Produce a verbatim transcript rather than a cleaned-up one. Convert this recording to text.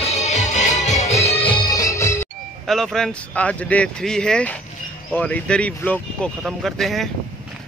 Hello friends, आज day three है और इधर ही व्लॉग को ख़त्म करते हैं।